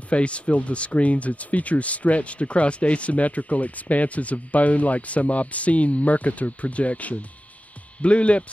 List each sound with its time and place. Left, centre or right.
0.1 s speech: left